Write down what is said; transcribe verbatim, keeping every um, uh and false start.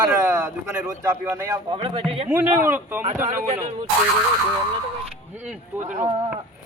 દુકાને રોજ ચા પીવા નહીં આવતો? હું નહીં ઓળખતો, હું તો નવો નવો. હમ, તો.